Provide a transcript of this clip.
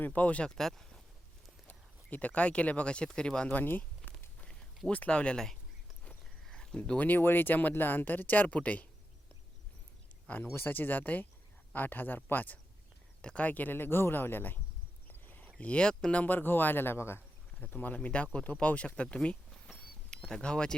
तुम्ही पाहू शकतात इथं काय केलं बघा शेतकरी बांधवांनी, ऊस लावलेला आहे. दोन्ही वळीच्या मधलं अंतर 4 फूट आहे आणि ऊसाची जात आहे 8005. तर काय केलेलं आहे, गहू लावलेला आहे. एक नंबर गहू आलेला आहे बघा. आता तुम्हाला मी दाखवतो, पाहू शकता तुम्ही. आता गव्हाची.